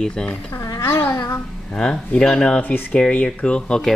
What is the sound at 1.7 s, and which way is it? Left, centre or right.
Speech, centre.